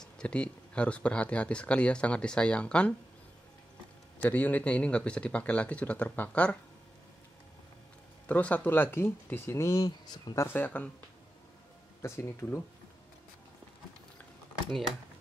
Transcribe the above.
Jadi harus berhati-hati sekali ya, sangat disayangkan. Jadi unitnya ini nggak bisa dipakai lagi, sudah terbakar. Terus satu lagi di sini, sebentar saya akan ke sini dulu. Ini ya.